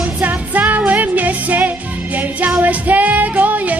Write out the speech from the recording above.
W całym mieście, nie widziałeś tego jeszcze.